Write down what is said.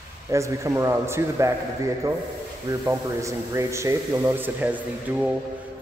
As we come around to the back of the vehicle, rear bumper is in great shape. You'll notice it has the dual